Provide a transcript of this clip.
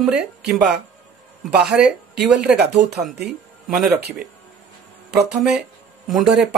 କିମ୍ବା ବାହାରେ ଟ୍ୟୁୱେଲରେ ଗାଧୋଉଥାନ୍ତି, ମନେ ରଖିବେ, ପ୍ରଥମେ ମୁଣ୍ଡରେ।